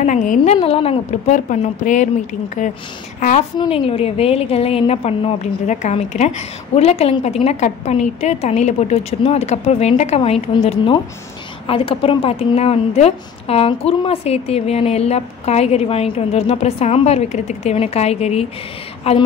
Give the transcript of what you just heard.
நாங்கள் என்னென்னலாம் நாங்கள் ப்ரிப்பேர் பண்ணோம் ப்ரேயர் மீட்டிங்க்கு, ஆஃப்டர்நூன் எங்களுடைய வேலைகள்லாம் என்ன பண்ணோம் அப்படின்றத காமிக்கிறேன். உருளைக்கிழங்கு பார்த்திங்கன்னா கட் பண்ணிவிட்டு தண்ணியில் போட்டு வச்சுருந்தோம். அதுக்கப்புறம் வெண்டைக்காய் வாங்கிட்டு வந்திருந்தோம். அதுக்கப்புறம் பார்த்திங்கன்னா வந்து குருமா செய்ய தேவையான எல்லா காய்கறி வாங்கிட்டு வந்திருந்தோம். அப்புறம் சாம்பார் வைக்கிறதுக்கு தேவையான காய்கறி அது.